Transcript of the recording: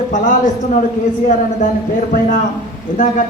ఫలాలు ఇస్తున్నాడు కేసీఆర్ అనే దాని పేరు పైన ఇందాక.